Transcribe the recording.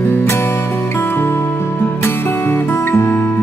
(no speech)